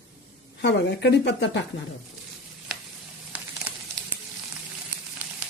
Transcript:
हा बघा, कढीपत्ता टाकणार आहोत.